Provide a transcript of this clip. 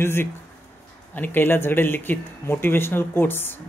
Music आणि कैलास झगडे लिखित मोटिवेशनल कोट्स.